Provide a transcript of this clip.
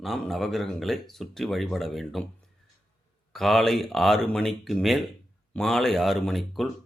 நாம் நவகிரகங்களை சுற்றி வழிபட வேண்டும். காலை 6 மணிக்கு மேல் மாலை 6 மணிக்குள்.